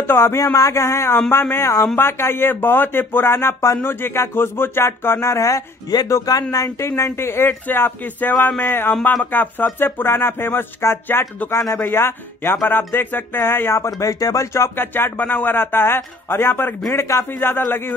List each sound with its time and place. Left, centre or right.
0.0 s speech: left
0.4 s speech: left
7.1 s speech: left
13.8 s speech: left